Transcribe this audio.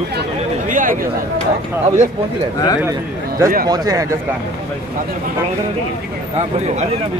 अब जस्ट पहुंच ही गए, जस्ट पहुंचे हैं, जस्ट आए हैं। हाँ बोलिए।